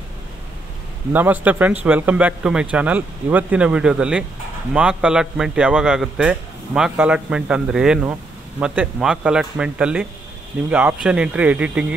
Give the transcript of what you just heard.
ನಮಸ್ತೆ friends, welcome back to my channel. ಇವತ್ತಿನ ವಿಡಿಯೋದಲ್ಲಿ ಮಾಕ್ ಅಲಾಟ್ಮೆಂಟ್ ಯಾವಾಗ ಆಗುತ್ತೆ, ಮಾಕ್ ಅಲಾಟ್ಮೆಂಟ್ ಅಂದರೆ ಏನು, ಮತ್ತು ಮಾಕ್ ಅಲಾಟ್ಮೆಂಟಲ್ಲಿ ನಿಮಗೆ option entry editing.